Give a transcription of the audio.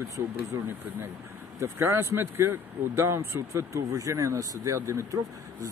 Са образувани пред него. Та в крайна сметка отдавам съответно уважение на съдия Димитров.